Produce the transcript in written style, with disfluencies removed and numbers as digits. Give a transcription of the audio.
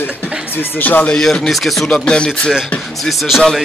Svi se žale jer niske su nam dnevnice, svi se žale.